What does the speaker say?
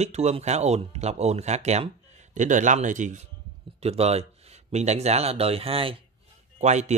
Mic thu âm khá ồn, lọc ồn khá kém. Đến đời 5 này thì tuyệt vời. Mình đánh giá là đời 2 quay tiếng.